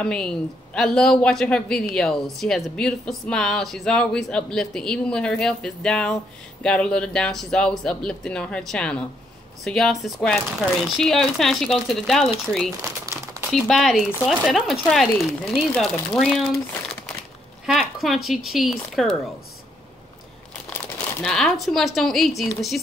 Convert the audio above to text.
I mean, I love watching her videos. She has a beautiful smile. She's always uplifting. Even when her health is down, got a little down, she's always uplifting on her channel. So y'all subscribe to her. And she, every time she goes to the Dollar Tree, she buy these. So I said, I'm going to try these. And these are the Brimz Hot Crunchy Cheese Curls. Now, I too much don't eat these, but she